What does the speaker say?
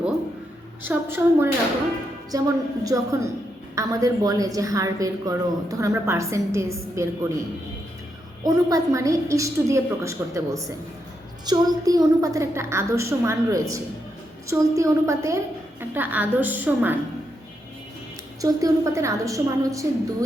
সবসময় মনে রাখো, যেমন যখন আমাদের বলে যে হার বের করো, তখন আমরা পার্সেন্টেজ বের করি। অনুপাত মানে is to দিয়ে প্রকাশ করতে বলছে। চলতি অনুপাতের একটা আদর্শ মান রয়েছে। চলতি অনুপাতের একটা আদর্শ মান, চলতি অনুপাতের আদর্শ মান হচ্ছে 2।